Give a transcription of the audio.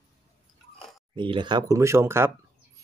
นี่แหละครับคุณผู้ชมครับ